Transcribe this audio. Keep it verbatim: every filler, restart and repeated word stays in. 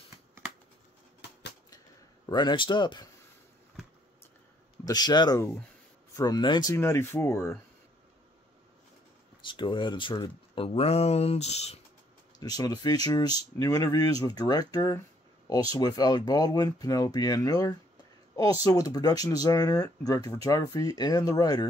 Right, next up, The Shadow from nineteen ninety-four. Let's go ahead and turn it around. There's some of the features. New interviews with director, also with Alec Baldwin, Penelope Ann Miller, also with the production designer, director of photography, and the writer.